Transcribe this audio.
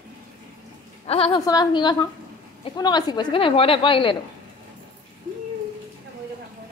আচ্ছা, আচ্ছা, ওচৰলৈ কি কয় চাওঁ। একো নকয়, চিকবাই চিকবাই ভয় দে, পৰাই এইটো।